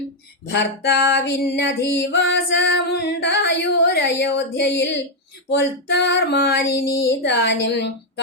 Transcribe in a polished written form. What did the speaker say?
ഭർത്താവിനധിവാസമുണ്ടായോരയോധ്യയിൽ പൊൽത്താർ മാനിനി താനും.